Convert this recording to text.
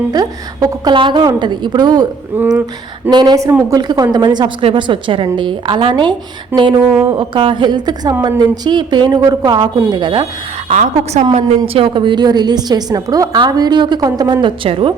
ఒక్కొక్కలాగా ఉంటుంది. ఇప్పుడు నేను వేసిన ముగ్గులకి కొంతమంది సబ్స్క్రైబర్స్ వచ్చారండి. అలానే నేను ఒక హెల్త్కి సంబంధించి పేనుగొరుకు ఆకు ఉంది కదా, ఆకుకు సంబంధించి ఒక వీడియో రిలీజ్ చేసినప్పుడు ఆ వీడియోకి కొంతమంది వచ్చారు.